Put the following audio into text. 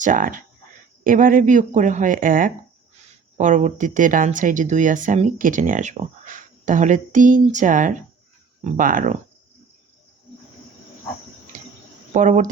4। এবারে বিয়োগ করে হয় 1, পরবর্তীতে ডান সাইডে 2 আছে, আমি কেটে নিয়ে আসবো। তাহলে 3 4 12। পরবর্তী।